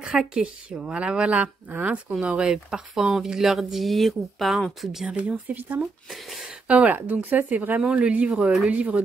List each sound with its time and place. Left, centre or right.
0.0 s a woman's voice: centre
5.3 s speech: right
5.8 s speech: centre
6.7 s a woman's voice: centre